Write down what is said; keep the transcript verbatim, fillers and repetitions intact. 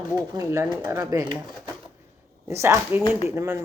Buhok nila ni Arabella. Yung sa akin, hindi naman.